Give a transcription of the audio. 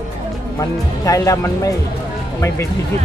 มันใช้แล้วมันไม่เป็นที่